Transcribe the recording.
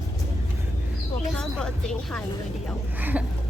หัวข้าวตัวจริงถ่ายมือเดียว